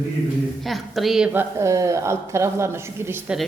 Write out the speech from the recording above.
Gri gri. Heh, gri alt taraflarına şu girişlere.